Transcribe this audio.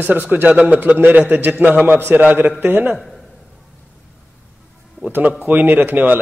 Sir उसको ज्यादा मतलब नहीं रहता। जितना हम आपसे राग रखते हैं ना, उतना कोई नहीं रखने वाला।